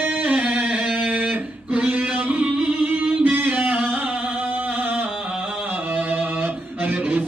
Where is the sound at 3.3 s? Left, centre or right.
Right.